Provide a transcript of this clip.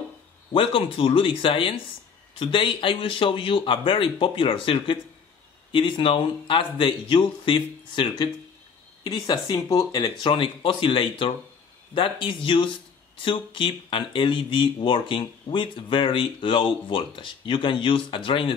Welcome to Ludic Science. Today I will show you a very popular circuit. It is known as the Joule Thief circuit. It is a simple electronic oscillator that is used to keep an LED working with very low voltage. You can use a drained